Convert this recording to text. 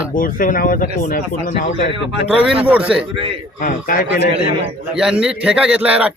बोरसे नावाचा कोण आहे? पूर्ण नाव काय आहे त्यांचं? प्रवीण बोरसे. हा, काय केलंय त्यांनी? यांनी ठेका घेतला आहे.